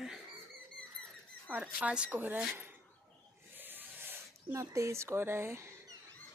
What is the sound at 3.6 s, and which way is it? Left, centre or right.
Rub, right.